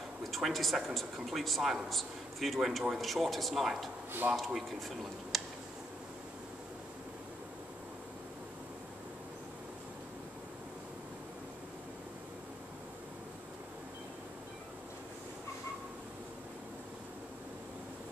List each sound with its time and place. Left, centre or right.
0.2 s speech: centre
4.2 s speech: right
4.6 s speech: centre